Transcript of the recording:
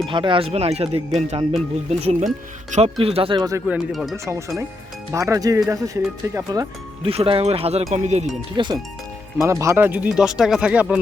ভাটায় আসবেন, আইসা দেখবেন, জানবেন, বুঝবেন, শুনবেন, সব কিছু যাচাই বাছাই করে নিতে পারবেন, সমস্যা নেই। ভাটার যে রেট আছে সেই রেট থেকে আপনারা 200 টাকা করে হাজার কমিয়ে দিয়ে দিবেন, ঠিক আছে? মানে ভাটা যদি 10 টাকা থাকে আপনারা।